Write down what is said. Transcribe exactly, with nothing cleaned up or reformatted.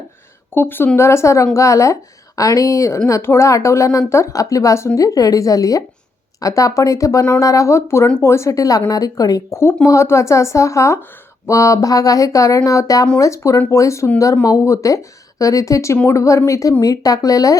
खूप सुंदर असा रंग आला आहे आणि न थोडं आटवल्यानंतर आपली बासुंदी रेडी झाली आहे. आता आपण इथे बनवणार आहोत पुरणपोळीसाठी लागणारी कणी. खूप महत्त्वाचा असा हा भाग आहे, कारण त्यामुळेच पुरणपोळी सुंदर मऊ होते. तर इथे चिमूटभर मी इथे मीठ टाकलेलं आहे.